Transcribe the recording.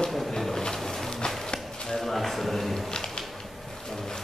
Hayırlı.